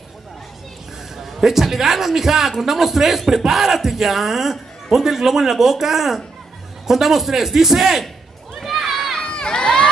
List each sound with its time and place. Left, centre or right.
1.1 s a man's voice: centre
8.6 s a sound: centre
9.3 s crowd: left